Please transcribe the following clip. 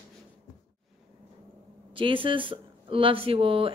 Jesus loves you all.